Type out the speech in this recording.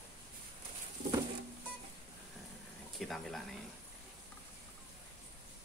Nah, iki tampilane.